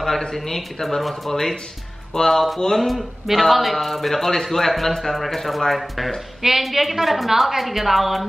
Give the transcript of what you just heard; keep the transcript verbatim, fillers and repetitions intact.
Kali kesini kita baru masuk college. Walaupun Beda college. eh, Beda college, gue Edmund, sekarang mereka Shoreline. Ya, intinya kita udah kenal kayak tiga tahun.